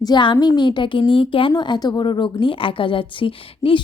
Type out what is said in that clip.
যে আমি মেয়েটাকে নিয়ে কেন এত বড় রোগ নিয়ে একা যাচ্ছি।